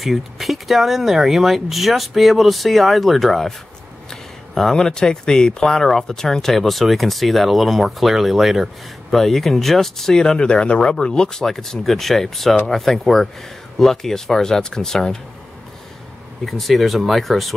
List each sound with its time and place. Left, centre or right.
0.0 s speech: centre
16.4 s speech: centre